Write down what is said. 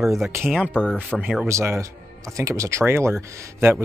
The camper from here, it was I think it was a trailer that